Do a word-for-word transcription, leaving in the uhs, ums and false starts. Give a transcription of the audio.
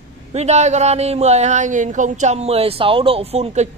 Hyundai Grand i mười hai nghìn không trăm mười sáu độ full kịch.